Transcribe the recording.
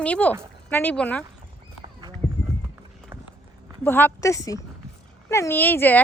নিব না নিব না ভাবতেছি, না নিয়েই যায়।